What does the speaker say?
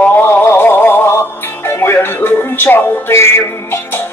Nguyện ước trong tim.